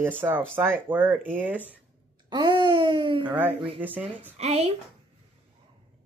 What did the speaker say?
The soft sight word is? On. All right, read this sentence. A.